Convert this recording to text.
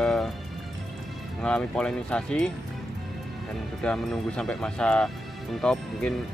Mengalami polinisasi dan sudah menunggu sampai masa untop, mungkin